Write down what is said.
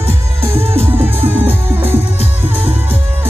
(no speech)